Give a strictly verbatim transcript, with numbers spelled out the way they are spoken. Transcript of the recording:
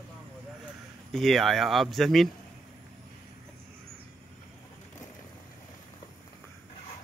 ये आया आप ज़मीन।